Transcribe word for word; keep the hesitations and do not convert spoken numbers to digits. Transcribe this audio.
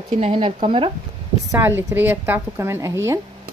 هنا هنا الكاميرا، الساعة اللتريه بتاعته كمان اهي.